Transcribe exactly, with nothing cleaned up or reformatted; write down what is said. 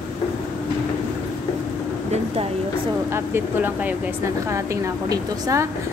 Doon tayo. So, update ko lang kayo guys na nakarating na ako dito sa